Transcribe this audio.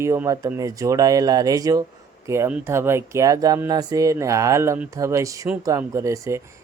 વિડીયોમાં તમે જોડાયેલા રહેજો કે અમથાભાઈ કયા ગામના છે ને હાલ અમથાભાઈ શું કામ કરે છે.